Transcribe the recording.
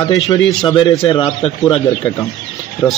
मातेश्वरी सवेरे से रात तक पूरा घर का काम।